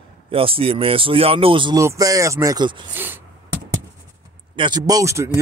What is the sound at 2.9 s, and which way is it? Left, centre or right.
Speech, centre.